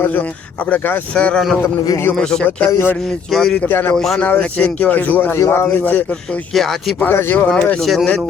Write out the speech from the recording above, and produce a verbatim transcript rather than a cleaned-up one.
પાછો આપણે ઘાસ સારાનો તમને વિડીયો પાછો બતાવીશ, કેવી રીતે આના પાન આવે છે, કેવા જુવાર જેવા આવે છે કે હાથી પગા જેવા આવે છે.